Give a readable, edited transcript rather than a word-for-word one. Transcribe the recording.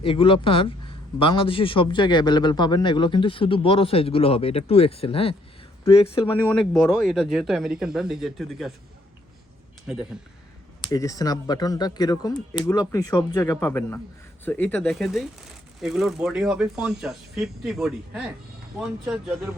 এগুলো আপনার বাংলাদেশের সব জায়গায় অ্যাভেলেবেল পাবেন না। এগুলো কিন্তু শুধু বড় সাইজগুলো হবে। এটা 2XL, হ্যাঁ, 2XL মানে অনেক বড়। এটা যেহেতু আমেরিকান ব্র্যান্ড, এই যে একটু দিকে আসুন, এই দেখেন, এই যে স্ন্যাপ বাটনটা কীরকম, এগুলো আপনি সব জায়গায় পাবেন না। সো এটা দেখে দিই, এগুলোর বডি হবে 50, 50 বডি, হ্যাঁ, 50 যাদের।